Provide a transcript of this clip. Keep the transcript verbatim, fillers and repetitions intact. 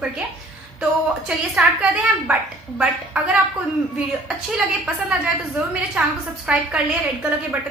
करके। तो चलिए स्टार्ट करते हैं। बट बट अगर आपको वीडियो अच्छी लगे, पसंद आ जाए तो जरूर मेरे चैनल को सब्सक्राइब कर ले, रेड कलर के बटन।